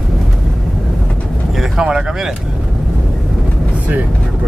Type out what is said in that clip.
Y dejamos la camioneta. Sí.